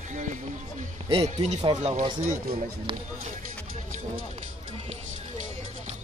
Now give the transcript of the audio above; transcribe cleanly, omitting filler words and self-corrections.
25 laga ase de etu ulaise.